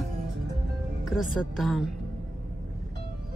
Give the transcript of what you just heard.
Красота.